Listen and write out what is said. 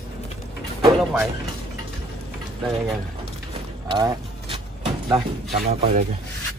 Lốc máy. Đây anh em. Đấy. Đây, camera quay đây kìa.